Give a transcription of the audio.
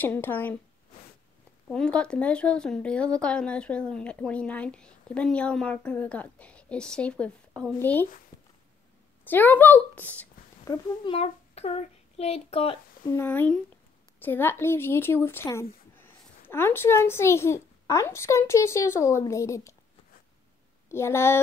Time. One's got the most votes and the other got the most votes and got 29. Even yellow marker is safe with only 0 votes. Purple marker lid got 9. So that leaves you two with 10. I'm just going to choose who's eliminated. Yellow.